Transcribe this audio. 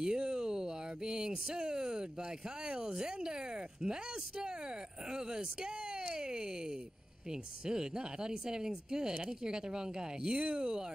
You are being sued by Kyle Zender, master of escape. Being sued? No, I thought he said everything's good. I think you got the wrong guy. You are.